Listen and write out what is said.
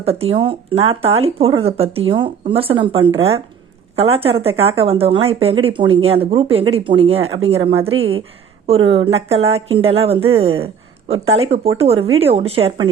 பற்றியும் நான் தாலி போடுறத பற்றியும் விமர்சனம் பண்ணுற கலாச்சாரத்தை காக்க வந்தவங்களாம் இப்போ எங்கடி போனீங்க, அந்த குரூப் எங்கடி போனீங்க அப்படிங்கிற மாதிரி ஒரு நக்கலாக கிண்டலாக வந்து ஒரு தலைப்பு போட்டு ஒரு வீடியோ ஒன்று ஷேர் பண்ணி.